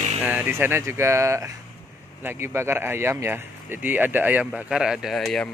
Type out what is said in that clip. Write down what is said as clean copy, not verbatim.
Nah, di sana juga lagi bakar ayam ya. Jadi ada ayam bakar, ada ayam.